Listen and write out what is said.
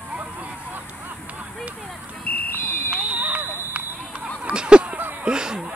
Please say that's.